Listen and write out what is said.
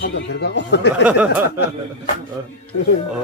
한잔 들어가고.